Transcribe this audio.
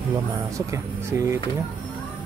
Belum masuk ya si itunya.